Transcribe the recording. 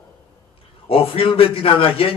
Οφείλουμε την αναγέννηση.